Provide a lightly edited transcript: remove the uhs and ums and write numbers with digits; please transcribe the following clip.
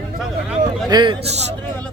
ए.